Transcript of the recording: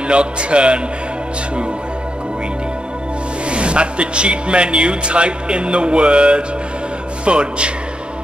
Not turn too greedy. At the cheat menu, type in the word fudge.